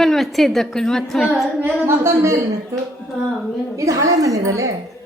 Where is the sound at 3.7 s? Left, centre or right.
Right.